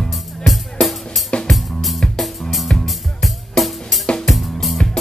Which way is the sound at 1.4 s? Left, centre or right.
Centre.